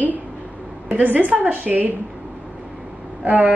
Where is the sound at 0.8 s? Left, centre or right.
Right.